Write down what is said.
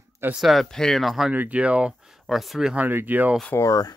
Instead of paying 100 gil or 300 gil for